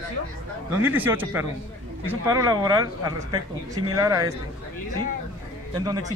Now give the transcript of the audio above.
2018, perdón. Hizo un paro laboral al respecto, similar a este, ¿sí? En donde